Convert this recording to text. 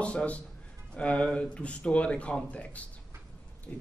us to store the context. It